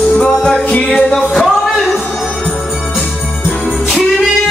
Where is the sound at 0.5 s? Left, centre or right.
Left.